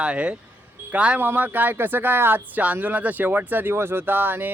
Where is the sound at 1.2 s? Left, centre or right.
Right.